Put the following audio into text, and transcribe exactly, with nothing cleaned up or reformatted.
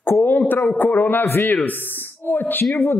contra o coronavírus. O motivo